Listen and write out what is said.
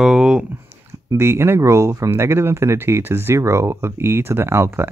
So the integral from negative infinity to 0 of e to the alpha